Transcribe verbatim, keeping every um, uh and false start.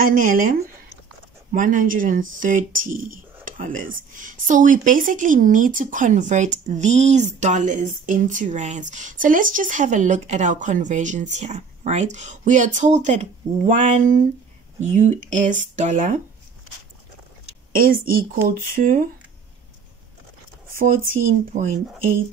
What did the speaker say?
Anele, one hundred and thirty dollars. So we basically need to convert these dollars into rands. So let's just have a look at our conversions here, right? We are told that one U S dollar is equal to fourteen point eight.